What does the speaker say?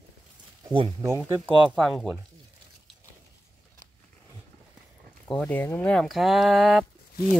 พุ้น ดงเต็มกอฟังพุ้น กอแดงงามๆ ครับ มี